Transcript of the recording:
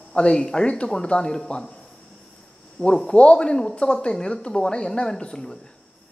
அதை அழித்து கொண்டுதான் இருப்பான். ஒரு கோவிலின் உற்சவத்தை நிறுத்துபவனை என்னவென்று சொல்வது?